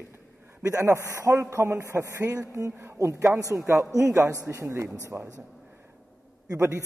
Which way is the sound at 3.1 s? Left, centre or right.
Right.